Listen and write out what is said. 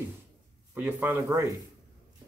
For your final grade.